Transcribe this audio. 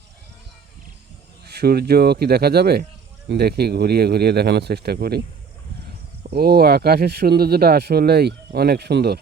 সূর্য কি দেখা যাবে? দেখি, ঘুরিয়ে ঘুরিয়ে দেখানোর চেষ্টা করি। ও, আকাশের সৌন্দর্যটা আসলেই অনেক সুন্দর।